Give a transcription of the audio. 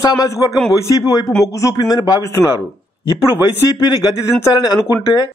సామాజిక వర్గం వైసీపీ వైపు మొగ్గు చూపిందని భావిస్తున్నారు. ఇప్పుడు వైసీపీని గద్దె దించాలని అనుకుంటే